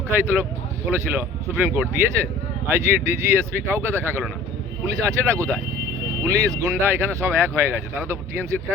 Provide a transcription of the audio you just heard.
বলেছিল supreme court, দিয়েছে? IG, DG, SP কাউকে দেখা গেল না। পুলিশ আছেটা কোথায়? পুলিশ, গুন্ডা এখানে সব এক হয়ে গেছে। তারা তো টিএমসির।